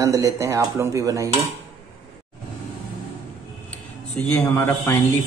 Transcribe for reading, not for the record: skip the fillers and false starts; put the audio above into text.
आनंद लेते हैं, आप लोग भी बनाइए। सो ये हमारा फाइनली।